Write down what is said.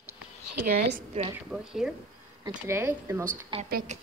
Hey guys, Thrasher Boy here, and today, the most epic